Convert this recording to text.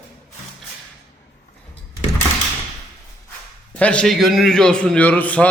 Her şey gönlünüzce olsun diyoruz. Sağ